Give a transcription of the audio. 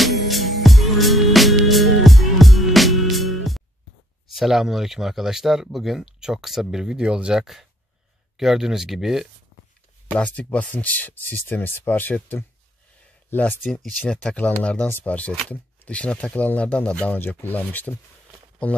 Selamünaleyküm arkadaşlar. Bugün çok kısa bir video olacak. Gördüğünüz gibi lastik basınç sistemi sipariş ettim. Lastiğin içine takılanlardan sipariş ettim. Dışına takılanlardan da daha önce kullanmıştım. Onlar